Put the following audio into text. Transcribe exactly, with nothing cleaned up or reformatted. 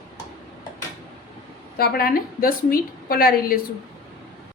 તો આપણે આને દસ મિનિટ પલાળી લેશું.